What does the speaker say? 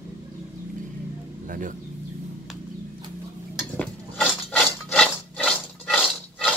Là được.